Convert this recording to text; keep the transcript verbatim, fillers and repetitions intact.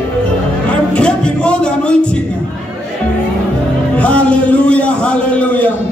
I'm keeping all the anointing. Hallelujah, hallelujah.